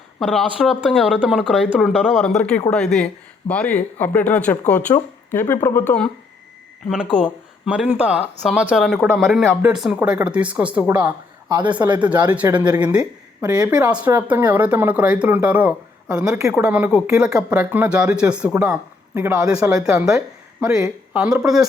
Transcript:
మరి రాష్ట్ర వ్యాప్తంగా ఎవరైతే మనకు రైతులు ఉంటారో వారందరికీ కూడా ఇది భారీ అప్డేట్ అని చెప్పుకోవచ్చు. ఏపీ ప్రభుత్వం మనకు మరింత సమాచారాన్ని కూడా, మరిన్ని అప్డేట్స్ని కూడా ఇక్కడ తీసుకొస్తూ కూడా ఆదేశాలు అయితే జారీ చేయడం జరిగింది. మరి ఏపీ రాష్ట్ర వ్యాప్తంగా ఎవరైతే మనకు రైతులు ఉంటారో వారందరికీ కూడా మనకు కీలక ప్రకటన జారీ చేస్తూ కూడా ఇక్కడ ఆదేశాలు అయితే అందాయి. మరి ఆంధ్రప్రదేశ్.